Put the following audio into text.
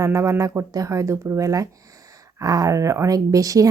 রান্নাবান্না করতে হয় দুপুরবেলায়, আর অনেক বেশি।